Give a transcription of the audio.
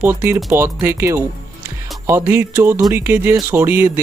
পদ থেকেও অধীর চৌধুরীকে যে সরিয়ে।